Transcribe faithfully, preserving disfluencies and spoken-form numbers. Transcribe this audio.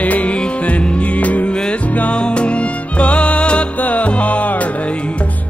Faith in you is gone, but the heartaches.